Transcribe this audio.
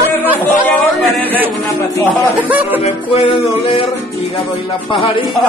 Ya le parece una patilla. No le puede doler hígado y la pajarilla.